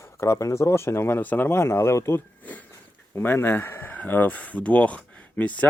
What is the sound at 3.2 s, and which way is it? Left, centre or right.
Speech, left.